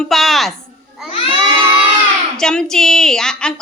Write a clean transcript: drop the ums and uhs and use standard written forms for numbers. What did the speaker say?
Compass, ચમચી.